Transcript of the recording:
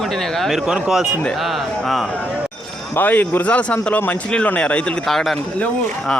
మీరు కొనుక్కోవాల్సిందే. బాగా ఈ గురజాల సంతలో మంచినీళ్ళు ఉన్నాయా రైతులకి తాగడానికి? లేవు.